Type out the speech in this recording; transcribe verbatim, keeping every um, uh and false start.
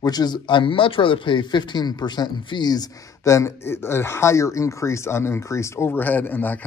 Which is, I much rather pay fifteen percent in fees than a higher increase on increased overhead and that kind.